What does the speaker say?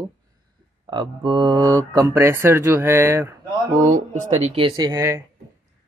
अब कंप्रेसर जो है वो इस तरीके से है।